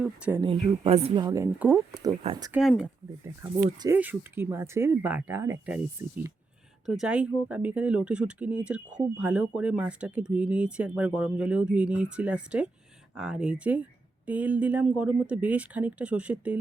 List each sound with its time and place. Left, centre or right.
0.0 s speech: centre
0.4 s speech: right
2.5 s speech: centre